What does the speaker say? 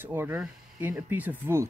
Order in a piece of wood.